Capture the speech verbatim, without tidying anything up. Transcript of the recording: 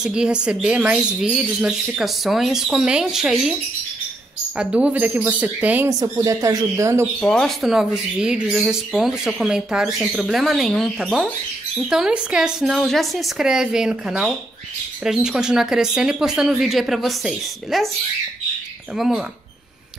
Conseguir receber mais vídeos, notificações. Comente aí a dúvida que você tem, se eu puder estar ajudando, eu posto novos vídeos, eu respondo o seu comentário sem problema nenhum, tá bom? Então não esquece não, já se inscreve aí no canal pra gente continuar crescendo e postando vídeo aí pra vocês, beleza? Então vamos lá.